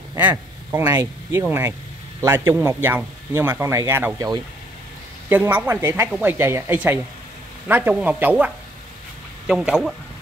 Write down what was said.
Ha. Con này với con này là chung một dòng nhưng mà con này ra đầu trụi. Chân móng anh chị thấy cũng y chì y xì, nó chung một chủ á, chung chủ á.